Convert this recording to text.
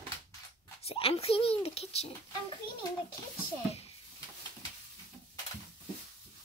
Say, I'm cleaning the kitchen. I'm cleaning the kitchen.